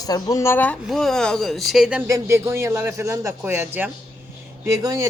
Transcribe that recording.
Bunlara bu şeyden ben begonyalara falan da koyacağım. Begonya.